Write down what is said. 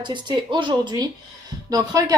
Tester aujourd'hui. Donc regardez.